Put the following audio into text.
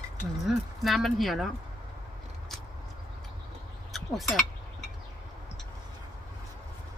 น้ำมันเหี่ยแล้ว โอ้แซ่บ